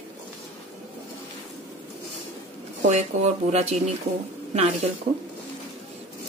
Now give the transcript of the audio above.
खोए को और बूरा चीनी को, नारियल को।